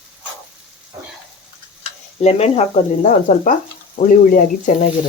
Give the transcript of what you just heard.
Lemon ಹಾಕೋದ್ರಿಂದ ಒಂದು ಸ್ವಲ್ಪ ಹುಳಿ ಹುಳಿಯಾಗಿ ಚೆನ್ನಾಗಿರುತ್ತೆ.